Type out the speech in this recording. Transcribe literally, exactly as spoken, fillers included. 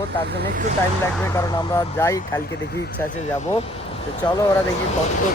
তার জন্য একটু টাইম লাগবে, কারণ আমরা যাই কালকে দেখি ইচ্ছা আছে যাবো। তো চলো ওরা দেখি কত।